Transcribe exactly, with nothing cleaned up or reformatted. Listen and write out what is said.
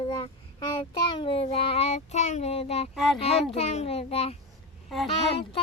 Ertem burada, Ertem burada, Erhem Ertem burada. Erhem.